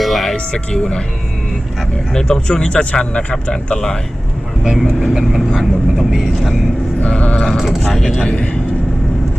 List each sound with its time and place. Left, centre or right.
0.0 s music: centre
0.3 s speech: left
2.1 s speech: centre
3.1 s speech: left
4.6 s speech: centre
7.2 s a sound: left
7.5 s speech: centre
7.8 s speech: centre
8.2 s speech: left